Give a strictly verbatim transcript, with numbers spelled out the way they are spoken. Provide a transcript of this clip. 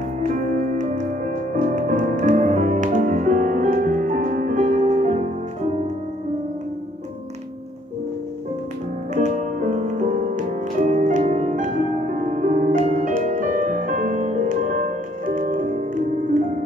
(no speech)